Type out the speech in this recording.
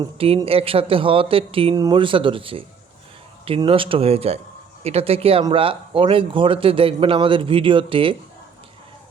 Tin একসাথে হওয়াতে tin মরিচা ধরেছে, টিন নষ্ট হয়ে যায়। এটা থেকে আমরা অনেক ঘরেতে দেখবেন আমাদের ভিডিওতে।